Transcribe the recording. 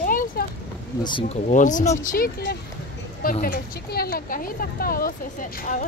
Bolsas. Unas 5 bolsas. Unos chicles, porque los chicles, la cajita está a 2.60, a